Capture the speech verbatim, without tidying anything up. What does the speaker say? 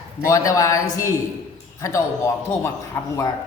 บ่แต่ว่าจังซี่เขาเจ้าบอกโทรมาหาผมว่า